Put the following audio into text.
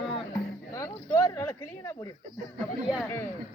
நானும் டோர் நல்லா கிளீனா முடியும். அப்படியா?